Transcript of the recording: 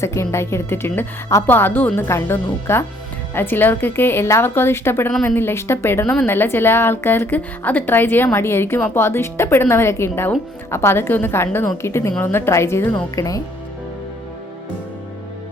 ഒക്കെ ഉണ്ടാക്കിയെടുത്തിട്ടുണ്ട്. അപ്പോൾ അതും ഒന്ന് കണ്ടു നോക്കുക. ചിലർക്കൊക്കെ, എല്ലാവർക്കും അത് ഇഷ്ടപ്പെടണമെന്നില്ല, ഇഷ്ടപ്പെടണമെന്നല്ല, ചില ആൾക്കാർക്ക് അത് ട്രൈ ചെയ്യാൻ മടിയായിരിക്കും. അപ്പോൾ അത് ഇഷ്ടപ്പെടുന്നവരൊക്കെ ഉണ്ടാവും. അപ്പോൾ അതൊക്കെ ഒന്ന് കണ്ടു നോക്കിയിട്ട് നിങ്ങളൊന്ന് ട്രൈ ചെയ്ത് നോക്കണേ.